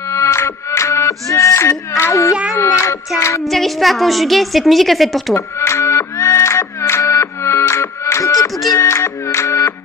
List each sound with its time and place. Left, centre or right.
0.1 s music: left
2.5 s child singing: left
3.4 s a woman's voice: centre
5.3 s music: left